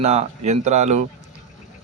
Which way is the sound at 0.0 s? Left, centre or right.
Right.